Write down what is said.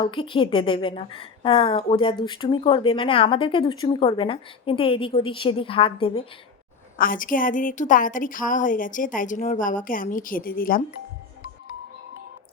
কাউকে খেতে দেবে না। ও যা দুষ্টুমি করবে, মানে আমাদেরকে দুষ্টুমি করবে না, কিন্তু এদিক ওদিক সেদিক হাত দেবে। আজকে আদির একটু তাড়াতাড়ি খাওয়া হয়ে গেছে, তাই জন্য ওর বাবাকে আমি খেতে দিলাম।